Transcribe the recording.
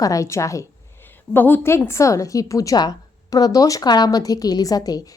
करायची आहे. बहुतेक जण ही पूजा प्रदोष काळामध्ये केली जाते.